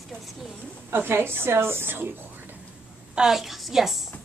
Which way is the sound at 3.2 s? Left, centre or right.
Centre.